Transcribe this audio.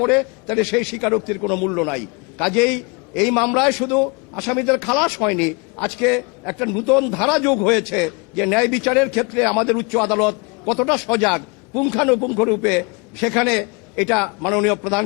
করে তাহলে সেই স্বীকারোক্তির কোনো মূল্য নাই। কাজেই এই মামলায় শুধু আসামিদের খালাস হয়নি, আজকে একটা নূতন ধারা যোগ হয়েছে যে ন্যায় বিচারের ক্ষেত্রে আমাদের উচ্চ আদালত কতটা সজাগ, পুঙ্খানুপুঙ্খরূপে সেখানে এটা মাননীয় প্রধান।